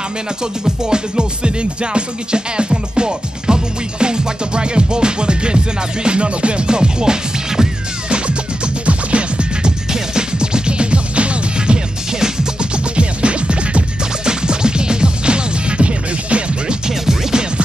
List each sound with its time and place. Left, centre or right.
0.7 s music: right
8.8 s music: right
9.6 s music: right
12.9 s music: right
14.2 s music: right
17.0 s music: centre